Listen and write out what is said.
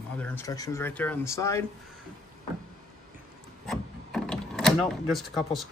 Other instructions right there on the side. Nope, just a couple